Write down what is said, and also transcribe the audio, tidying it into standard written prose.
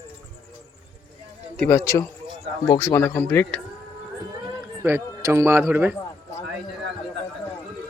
দেখতে পাচ্ছ বক্স বাঁধা কমপ্লিট, এবার চং বাঁধা ধরবে।